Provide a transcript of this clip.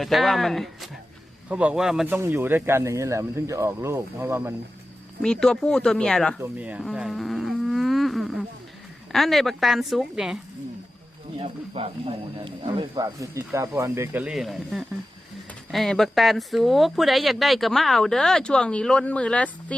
แต่ว่ามันเขาบอกว่ามันต้องอยู่ด้วยกันอย่างนี้แหละ มันถึงจะออกลูก เพราะว่ามัน มีตัวผู้ตัวเมียเหรอ ตัวเมียใช่ อันในบักตาลซุกเนี่ย นี่เอาไปฝากหมูนะนี่เอาไปฝากสุจิตาพรเบเกอรี่หน่อย เอ้ยบักตาลซุกผู้ใดอยากได้ก็มาเอาเด้อช่วงนี้ล้นมือละ